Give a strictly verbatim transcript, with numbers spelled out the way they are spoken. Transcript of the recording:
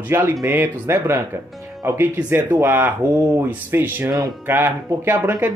De alimentos, né, Branca? Alguém quiser doar arroz, feijão, carne, porque a Branca é